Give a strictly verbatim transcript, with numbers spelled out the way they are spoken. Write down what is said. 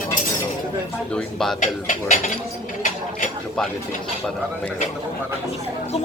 You know, doing battle for the, the politics, parang mahirap.